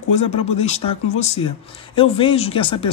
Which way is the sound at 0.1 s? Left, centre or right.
Centre.